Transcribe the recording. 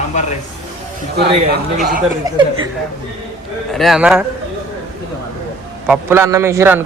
అరే అన్న, పప్పులు అన్నం వేసిరు.